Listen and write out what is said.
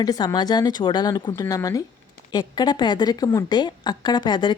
సమాజాన్ని చూడాలనుకుంటున్నామని, ఎక్కడ పేదరికం ఉంటే అక్కడ పేదరికం.